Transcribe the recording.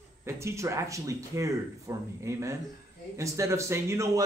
That teacher actually cared for me. Amen. Instead of saying, you know what?